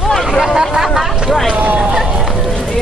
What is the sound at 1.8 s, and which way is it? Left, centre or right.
Run, centre.